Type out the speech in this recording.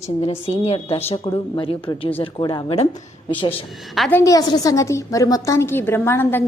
చెందిన సీనియర్ దర్శకుడు మరియు ప్రొడ్యూసర్ కూడా అవ్వడం విశేషం. అదండి అసలు సంగతి. మరి మొత్తానికి బ్రహ్మానందం.